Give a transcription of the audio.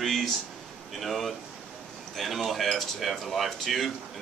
You know, the animal has to have a life too.